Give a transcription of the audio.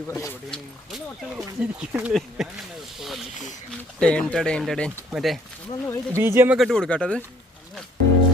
Turn ടടേൻ ടടേൻ. മറ്റേ BGM ഒക്കെ ഇട്ട് കൊടുക്കാം കേട്ടോ അത്.